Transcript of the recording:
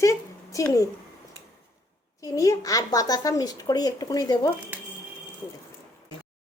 চিনি চিনি আর বাতাসা মিক্সড করেই একটুখানি দেবো।